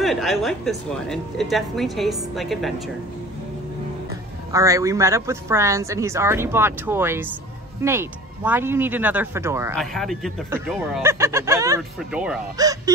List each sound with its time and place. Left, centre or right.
0.0 s speech: centre
4.5 s speech: centre